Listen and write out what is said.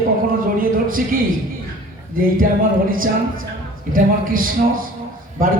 কখনো জড়িয়ে ধরছি কি যে এইটা আমার হরিচাঁদ, এটা আমার কৃষ্ণ? বাড়ি।